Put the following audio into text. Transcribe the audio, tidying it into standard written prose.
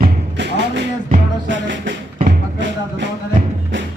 RVS ಪ್ರೌಢಶಾಲೆ ಮಕ್ಕಳಿಂದ ಧ್ವಜವಂದನೆ.